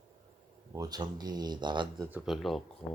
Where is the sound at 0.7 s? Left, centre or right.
Centre.